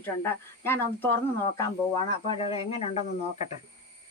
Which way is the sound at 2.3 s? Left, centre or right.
Centre.